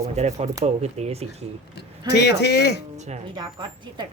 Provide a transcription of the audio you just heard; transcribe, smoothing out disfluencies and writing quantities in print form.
มันจะได้quadruple คือตีได้สี่ที ทีที ใช่ มีดาก็อตที่แตก